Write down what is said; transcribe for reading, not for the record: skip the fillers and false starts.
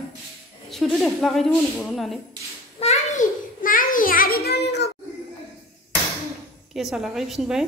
सोदो दे, लागायदो हनै बरननानै। गेसा लागायफिनबाय।